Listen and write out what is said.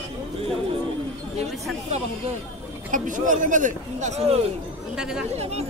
26 हरगोन बाजै।